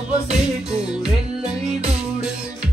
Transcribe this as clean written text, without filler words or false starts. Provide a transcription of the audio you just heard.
बसेको रेलै।